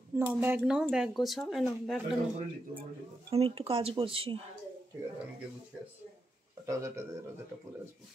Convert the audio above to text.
নাও bag, নাও bag গোছাও, এ নাও ব্যাগটা নাও, আমি একটু কাজ করছি। ঠিক আছে, আমি গিয়ে গুছিয়ে আসছি। ট্রাউজারটা দে, ট্রাউজারটা পরে আসবো।